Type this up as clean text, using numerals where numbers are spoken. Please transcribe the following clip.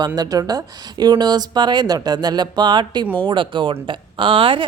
വന്നിട്ടുണ്ട്. യൂണിവേഴ്സ് പറയുന്നുണ്ട് നല്ല പാർട്ടി മൂഡൊക്കെ ഉണ്ട്. ആര്?